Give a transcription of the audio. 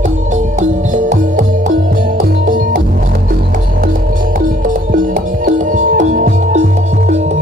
(no speech)